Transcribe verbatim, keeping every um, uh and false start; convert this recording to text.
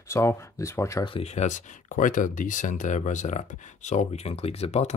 So this watch actually has quite a decent uh, weather app. So we can click the button.